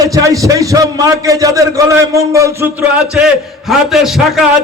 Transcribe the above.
চাই সেই সব মাকে যাদের গলায় মঙ্গলসূত্র আছে, হাতে শাখা।